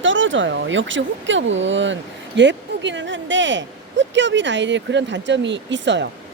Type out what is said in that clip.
떨어져요. 역시 혹겹은 예쁘기는 한데 홑겹인 아이들이 그런 단점이 있어요.